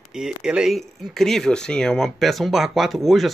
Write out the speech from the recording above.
E ela é incrível, assim, é uma peça 1/4. Hoje.